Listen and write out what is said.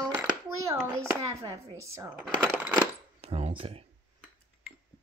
We always have every song. Oh, okay.